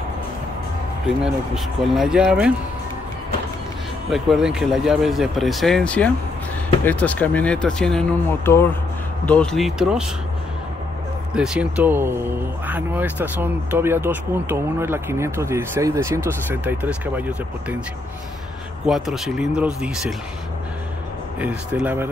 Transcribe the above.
Primero pues con la llave. Recuerden que la llave es de presencia. Estas camionetas tienen un motor 2 litros de 100, ah no, estas son todavía 2.1, es la 516 de 163 caballos de potencia, 4 cilindros diésel. La verdad.